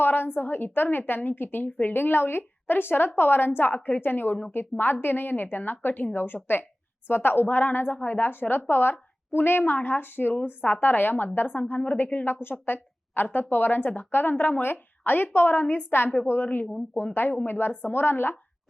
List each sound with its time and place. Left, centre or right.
0.0 s a woman's voice: left